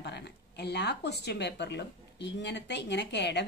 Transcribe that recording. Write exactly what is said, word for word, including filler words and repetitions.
പറയണത്. എല്ലാ ക്വസ്റ്റ്യൻ പേപ്പറിലും ഇങ്ങനത്തെ ഇങ്ങനെ കെയുടെ.